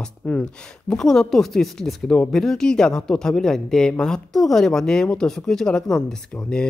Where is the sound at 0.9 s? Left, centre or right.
Centre.